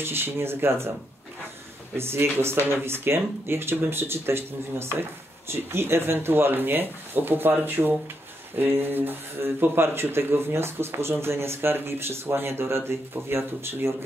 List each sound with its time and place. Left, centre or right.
0.0 s speech: right
2.0 s speech: right